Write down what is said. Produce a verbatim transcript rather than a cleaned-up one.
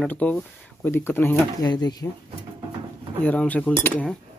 नट तो कोई दिक्कत नहीं आती है। ये देखिए ये आराम से खुल चुके हैं।